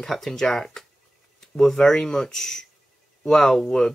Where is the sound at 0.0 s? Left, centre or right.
Centre.